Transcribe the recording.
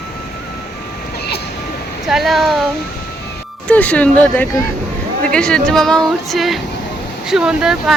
চলো, তো সুন্দর দেখো, দেখে সূর্য মামা উঠছে সমুদ্রের।